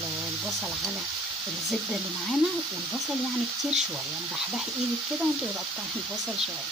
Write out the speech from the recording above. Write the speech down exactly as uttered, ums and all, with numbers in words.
البصل على الزبدة اللي معانا، والبصل يعني كتير شوية، يعني بحبحي إيدك كده وانت بتقطعي البصل شوية.